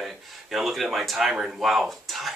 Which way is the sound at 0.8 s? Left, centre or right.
Centre.